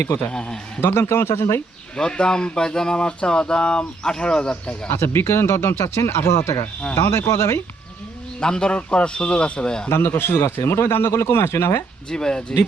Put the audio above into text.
কথা। হ্যাঁ। দরদাম কেমন চাচ্ছেন ভাই? দরদাম ভাইজান আমার চাওয়া দাম 18,000 টাকা। আচ্ছা, বিক্রয় দরদাম চাচ্ছেন 18,000 টাকা। হ্যাঁ। দাম দাম করা যায় ভাই? দাম দর করার সুযোগ আছে ভাইয়া। দাম দর করার সুযোগ আছে, মোটামুটি দাম দর করলে কমে আসবে না ভাই? জি ভাইয়া, জি। দুই।